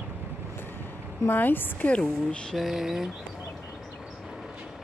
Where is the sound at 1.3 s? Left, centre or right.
Left.